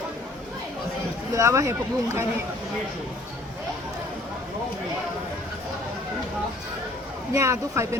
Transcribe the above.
เหลือไว้ให้พวกลุงแค่นี้ ย่าตุ๊ข่อยเป็น